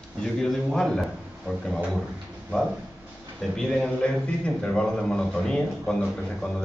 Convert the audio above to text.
Y yo quiero dibujarla porque me aburre, ¿vale? Te piden en el ejercicio intervalos de monotonía, cuando crece, cuando